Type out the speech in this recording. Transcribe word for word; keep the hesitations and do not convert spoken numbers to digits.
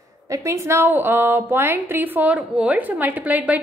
That means now, uh, zero point three four volts multiplied by